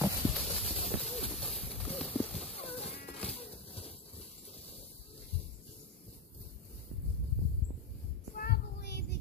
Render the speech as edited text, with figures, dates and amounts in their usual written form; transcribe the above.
Probably.